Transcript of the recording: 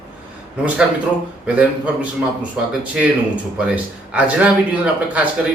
નમસ્કાર મિત્રો, વેધર ઇન્ફોર્મેશનમાં આપનું સ્વાગત છે અને હું છું પરેશ. આજના વિડીયો આપણે ખાસ કરી